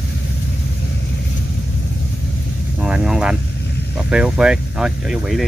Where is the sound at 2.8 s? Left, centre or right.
Centre.